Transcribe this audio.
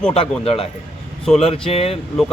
मोठा गोंधळ आहे. सोलरचे लोक.